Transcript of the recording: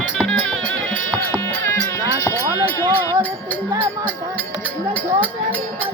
நான் சோழ சோறு திங்க மாட்டேன். இந்த சோம்பேறி.